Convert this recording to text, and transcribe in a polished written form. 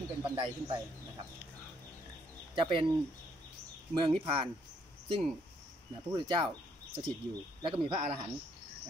เป็นบันไดขึ้นไปนะครับ จะเป็น เมืองนิพพาน ซึ่ง พระพุทธเจ้าสถิตอยู่ และก็มีพระอรหันต์